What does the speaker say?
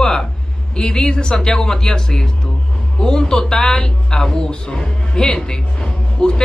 Y dice Santiago Matías esto, un total abuso. Mi gente, usted.